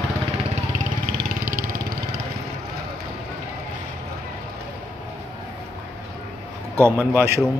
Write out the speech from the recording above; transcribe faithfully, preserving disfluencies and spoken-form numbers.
Common washroom.